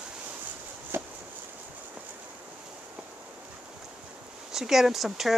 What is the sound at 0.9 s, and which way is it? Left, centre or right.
Chop, right.